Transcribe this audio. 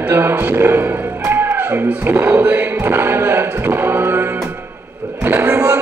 Dog show. She was holding my left arm, but everyone.